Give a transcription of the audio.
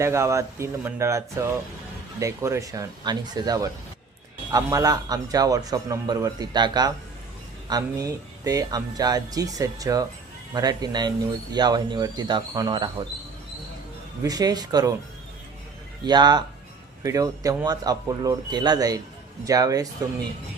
गावातील मंडळाचं डेकोरेशन आणि सजावट आम्हाला आमच्या व्हॉट्सअप नंबरवरती टाका. आम्ही ते आमच्या जी सज्ज मराठी 9 न्यूज या वाहिनीवरती दाखवणार आहोत. विशेष करून या व्हिडिओ तेव्हाच अपलोड केला जाईल ज्यावेळेस तुम्ही.